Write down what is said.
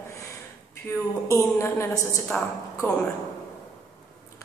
più in nella società. Come?